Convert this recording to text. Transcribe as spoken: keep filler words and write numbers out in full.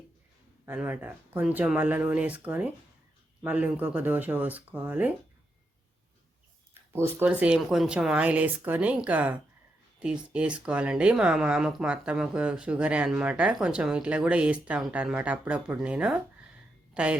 అనమాట. కొంచెం మళ్ళీ నూనె వేసుకొని మళ్ళీ ఇంకొక దోశ పోసుకోవాలి. పోసుకొని సేమ్ కొంచెం ఆయిల్ వేసుకొని ఇంకా తీసి వేసుకోవాలండి. మా మామకు మా అత్తమ్మకు షుగరే అనమాట. కొంచెం ఇట్లా కూడా వేస్తూ ఉంటాను అనమాట అప్పుడప్పుడు నేను. థైరాయిడ్.